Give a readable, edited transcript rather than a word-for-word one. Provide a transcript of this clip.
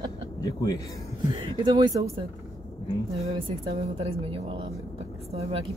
Děkuji. Je to můj soused. Nevím, jestli chce, abych ho tady zmiňovala, aby pak z toho nebyl nějaký.